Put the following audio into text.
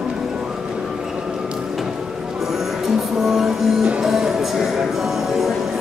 Looking for the exit.